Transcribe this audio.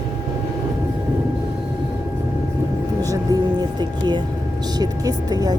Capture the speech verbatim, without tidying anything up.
Дуже дивні такі щитки стоять.